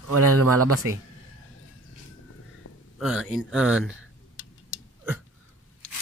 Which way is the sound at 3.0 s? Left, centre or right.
Centre.